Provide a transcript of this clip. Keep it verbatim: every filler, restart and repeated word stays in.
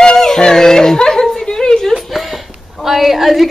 Hey. I, as you